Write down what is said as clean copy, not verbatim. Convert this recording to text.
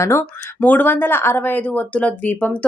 365 ఒత్తుల దీపంతో.